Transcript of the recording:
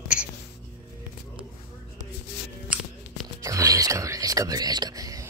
Let's go, let's go, let's go.